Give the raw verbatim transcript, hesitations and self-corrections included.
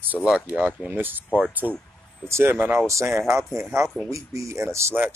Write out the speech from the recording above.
Salaki Akim, this is part two. But yeah, man, I was saying, how can how can we be in a slack